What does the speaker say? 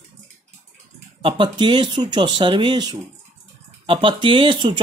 अपत्येषु च सर्वेषु, अपत्येषु।